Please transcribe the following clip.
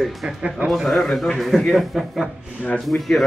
Vamos a verlo entonces, así que... Es un whisky.